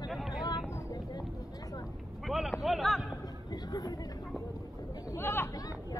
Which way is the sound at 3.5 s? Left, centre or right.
Left.